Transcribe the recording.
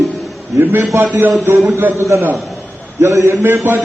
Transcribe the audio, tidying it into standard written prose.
MA party ఇలా దోబుట్లు వస్తుందన్న. ఇలా ఎంఏ పార్టీ.